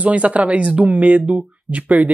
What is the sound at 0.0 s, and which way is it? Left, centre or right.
Speech, right.